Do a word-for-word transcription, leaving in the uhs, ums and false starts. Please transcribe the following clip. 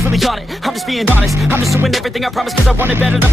Really on it, I'm just being honest. I'm just doing everything I promise 'cause I want it better than.